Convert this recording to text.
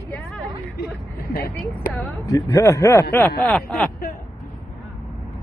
Yeah, I think so.